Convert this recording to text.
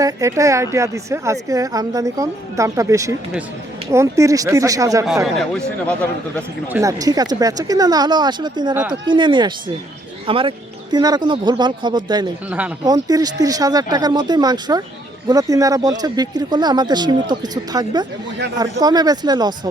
এটাই আইডিয়া দিছে, আজকে আমদানি কম, দামটা বেশি। বেশি। 29-30 হাজার টাকা। না ঠিক আছে, বেচা কিনা না হলেও আসলে তিনারা তো কিনে নিয়ে আসছে, আমার তিনারা কোনো ভুলভাল খবর দেয় নাই। না না। 29-30 হাজার টাকার মধ্যে মাংসগুলো তিনারা বলছে বিক্রি করলে আমাদের সীমিত কিছু থাকবে, আর কমে বেচলে লস হবে।